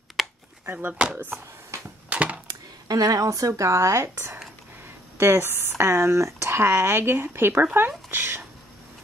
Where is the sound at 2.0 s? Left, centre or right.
Centre.